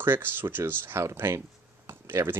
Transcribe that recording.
Krikzz, which is how to paint everything.